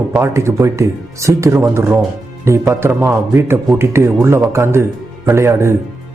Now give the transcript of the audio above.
பார்ட்டிக்கு போயிட்டு சீக்கிரம் வந்துடுறோம். நீ பத்திரமா வீட்டை பூட்டிட்டு உள்ளே உக்காந்து விளையாடு.